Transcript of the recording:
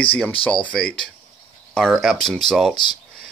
Magnesium sulfate are Epsom salts.